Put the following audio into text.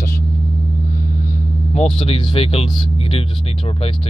Most of these vehicles, you do just need to replace the